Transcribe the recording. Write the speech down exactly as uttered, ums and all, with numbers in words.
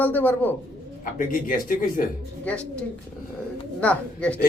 পালতে পারবো? আপনি কি গ্যাস্ট্রিক হইছে? গ্যাস্ট্রিক না, গ্যাস্ট্রিক।